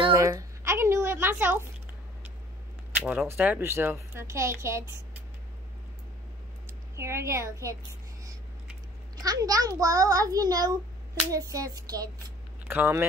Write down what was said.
In there. I can do it myself. Well, don't stab yourself. Okay, kids. Here I go, kids. Comment down below if you know who this is, kids. Comment.